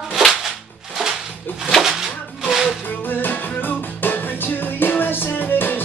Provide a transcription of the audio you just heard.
Mountain boy through and through, worked for two U.S. Senators.